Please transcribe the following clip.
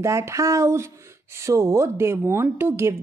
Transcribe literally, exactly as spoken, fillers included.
That house. So they want to give.